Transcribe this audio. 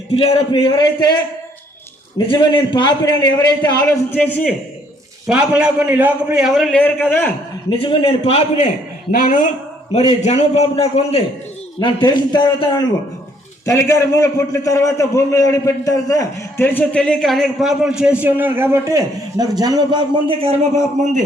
పిల్లలు, ఎవరైతే నిజమే నేను పాపిని ఎవరైతే ఆలోచన చేసి, పాప లేకుండా ఈ లోకంలో ఎవరు లేరు కదా, నిజమే నేను పాపినే, నాను మరి జన్మ పాప నాకు ఉంది, నన్ను తెలిసిన తర్వాత నన్ను తల్లిగర్భంలో పుట్టిన తర్వాత భూమి మీద అడుగుపెట్టిన తర్వాత తెలిసి తెలియక అనేక పాపలు చేసి ఉన్నాను కాబట్టి నాకు జన్మ పాపం ఉంది, కర్మ పాపం ఉంది.